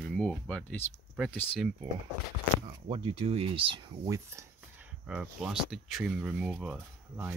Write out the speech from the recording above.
Remove, but it's pretty simple. What you do is with a plastic trim remover like.